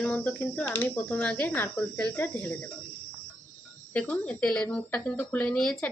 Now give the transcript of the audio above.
এর মধ্যে কিন্তু আমি প্রথমে আগে নারকেল তেলটা ঢেলে দেব। দেখুন, তেলের মুখটা কিন্তু খুলে নিয়েছে।